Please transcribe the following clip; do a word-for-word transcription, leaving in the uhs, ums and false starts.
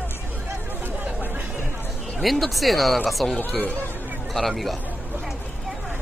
めんどくせえな、なんか孫悟空。絡みが。